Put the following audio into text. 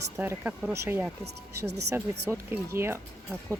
Яка хороша якість. 60% є.